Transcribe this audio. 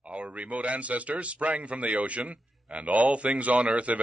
Our remote ancestors sprang from the ocean, and all things on earth.